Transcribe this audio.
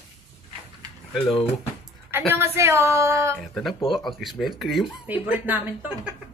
Hello. Annyeonghaseyo! Eto na po ang Krispy Kreme. Favorite namin to.